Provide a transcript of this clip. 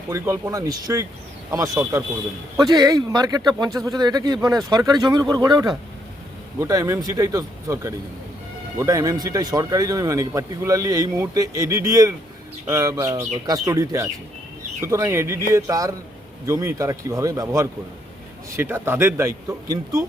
পরিকল্পনা নিশ্চয়ই আমার সরকার করবেন। বলছি এই মার্কেটটা 50 বছর, এটা কি মানে সরকারি জমির উপর গড়ে ওঠা? গোটা এমএমসিটাই তো সরকারি জমি, গোটা এমএমসিটাই সরকারি জমি, মানে পার্টিকুলারলি এই মুহূর্তে এডিডি এর কাস্টডিতে আছে। সুতরাং এডিডিএ তার জমি তারা কিভাবে ব্যবহার করবে সেটা তাদের দায়িত্ব, কিন্তু।